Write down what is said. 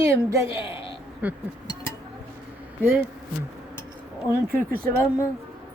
Dede. Onun türküsü var mı?